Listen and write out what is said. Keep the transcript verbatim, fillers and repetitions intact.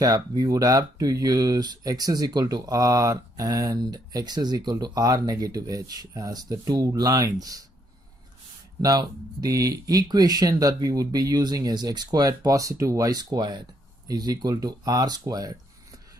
Cap, we would have to use x is equal to r and x is equal to r negative h as the two lines. Now the equation that we would be using is x squared positive y squared is equal to r squared.